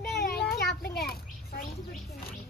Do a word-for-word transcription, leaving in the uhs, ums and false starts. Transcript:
சாப்பிடுங்க.